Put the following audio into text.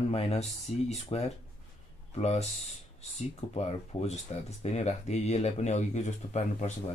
Minus c square plus सीको power 4 जस्ता त्यस्तै नै राखिदिएँ। यसलाई पनि अघिकै जस्तो पार्नुपर्छ।